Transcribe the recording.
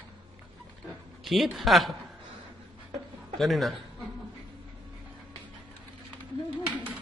Kita. Dali na.